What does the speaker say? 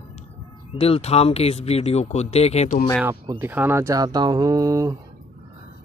दिल थाम के इस वीडियो को देखें तो मैं आपको दिखाना चाहता हूँ।